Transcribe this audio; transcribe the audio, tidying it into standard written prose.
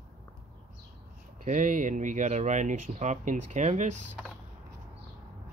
Okay, and we got a Ryan Nugent-Hopkins canvas.